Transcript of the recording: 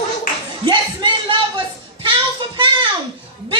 Yes, men love us pound for pound.